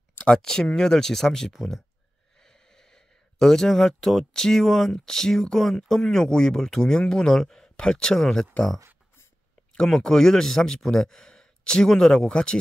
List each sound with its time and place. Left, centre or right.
0.2 s speech: centre
9.8 s speech: centre